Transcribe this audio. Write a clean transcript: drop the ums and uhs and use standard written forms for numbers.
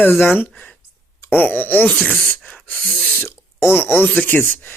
Birazdan 18 18.